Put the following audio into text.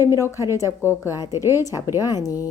내밀어 칼을 잡고 그 아들을 잡으려 하니.